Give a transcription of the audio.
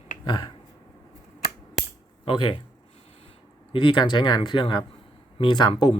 อ่ะ โอเค วิธีการใช้งานเครื่องครับ มี 3 ปุ่ม